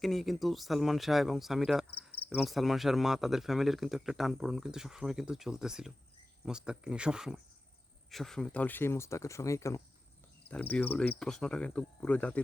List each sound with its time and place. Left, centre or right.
0.0 s speech: centre
8.1 s cricket: centre